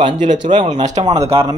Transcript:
5 லட்ச ரூபாய் உங்களுக்கு நஷ்டமானது காரணம்.